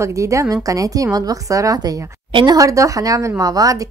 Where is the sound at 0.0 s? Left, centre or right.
Right.